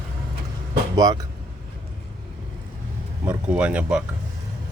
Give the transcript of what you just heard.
Бак. Маркування бака.